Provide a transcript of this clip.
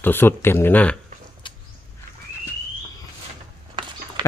ตัวสุดเต็มนี่นะ